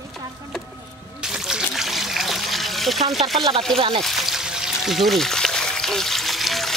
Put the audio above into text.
সংসার পাল্লা বাতি অনেক জুড়ি।